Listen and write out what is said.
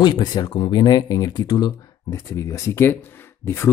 Muy especial, como viene en el título de este vídeo. Así que disfruta.